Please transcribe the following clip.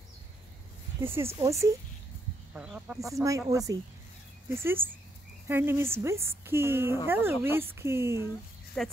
This is Ozzy. This is my Ozzy. Her name is Whiskey. Hello, Whiskey. That's